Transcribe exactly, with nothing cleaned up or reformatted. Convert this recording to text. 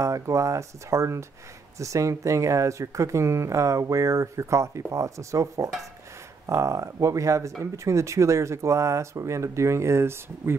Uh, glass, it's hardened. It's the same thing as your cooking uh, ware, your coffee pots, and so forth. Uh, what we have is in between the two layers of glass, what we end up doing is we